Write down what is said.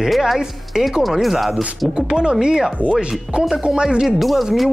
Reais economizados. O Cuponomia hoje conta com mais de 2.000